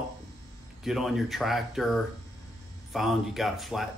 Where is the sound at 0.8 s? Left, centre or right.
Centre.